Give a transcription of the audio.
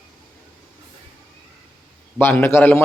भांडणं करायला.